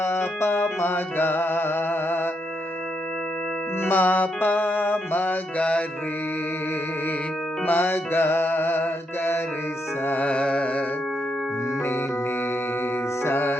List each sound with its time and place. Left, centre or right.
0.0 s music: left
3.8 s music: left
5.5 s mantra: left
7.7 s music: left
10.1 s carnatic music: left
13.2 s music: left